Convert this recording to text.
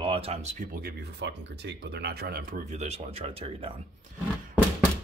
A lot of times people give you a fucking critique, but they're not trying to improve you. They just want to try to tear you down.